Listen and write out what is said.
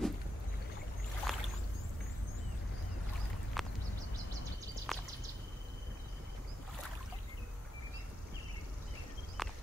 (no speech)